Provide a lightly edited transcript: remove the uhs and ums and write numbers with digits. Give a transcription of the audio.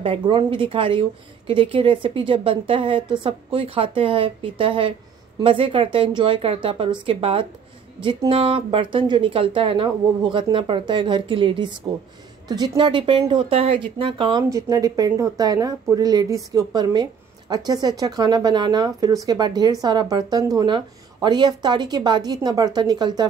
Background भी दिखा रही हूँ कि देखिए रेसिपी जब बनता है तो सब कोई खाते हैं, पीता है, मज़े करता है, एंजॉय करता है, पर उसके बाद जितना बर्तन जो निकलता है ना वो भुगतना पड़ता है घर की लेडीज़ को। तो जितना डिपेंड होता है, जितना काम जितना डिपेंड होता है ना पूरी लेडीज़ के ऊपर में, अच्छे से अच्छा खाना बनाना, फिर उसके बाद ढेर सारा बर्तन धोना, और ये इफ्तारी के बाद ही इतना बर्तन निकलता है।